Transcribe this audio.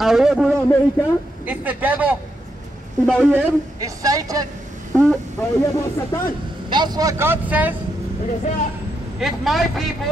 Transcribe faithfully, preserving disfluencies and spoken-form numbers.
האויב הוא לא אמריקה, It's the devil. אם האויב It's Satan. הוא, האויב הוא השטן. That's what God says. בגלל זה If my people